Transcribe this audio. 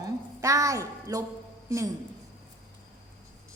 ได้ลบ1